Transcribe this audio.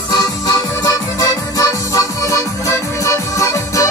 (no speech)